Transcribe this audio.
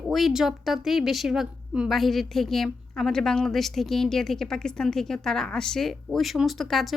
ওই জবটাতেই বেশিরভাগ বাহিরের থেকে, আমাদের বাংলাদেশ থেকে, ইন্ডিয়া থেকে, পাকিস্তান থেকে তারা আসে। ওই সমস্ত কাজে।